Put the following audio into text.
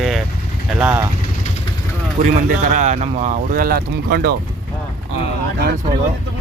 ಎಲ್ಲ ಕುರಿ ಮಂದೆ ಥರ ನಮ್ಮ ಹುಡುಗರೆಲ್ಲ ತುಂಬ್ಕೊಂಡು ಕಾಣಿಸ್ಬೋದು.